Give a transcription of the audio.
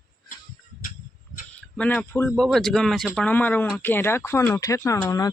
મને આ ફૂલ બહુ જ ગમે છે, પણ અમારે હું ક્યાંય રાખવાનું ઠેકાણું નથી.